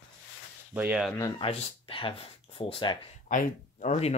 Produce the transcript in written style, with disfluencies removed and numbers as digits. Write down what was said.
But yeah, and then I just have full stack. I already know.